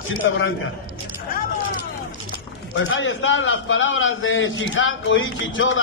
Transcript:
Cinta blanca. Pues ahí están las palabras de Shihan Koichi Choda.